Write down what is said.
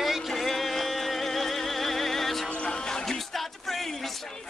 Make it. You start to freeze.